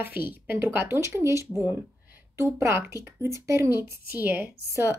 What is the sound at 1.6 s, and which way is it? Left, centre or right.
A woman's voice, right.